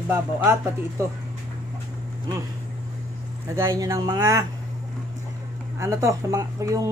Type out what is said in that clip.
Ibabaw at pati ito. Lagay nyo ng mga ano to, mga, yung